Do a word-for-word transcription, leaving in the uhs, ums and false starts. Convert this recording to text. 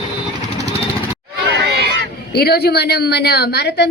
ఈరోజు మనం మన మారథాన్.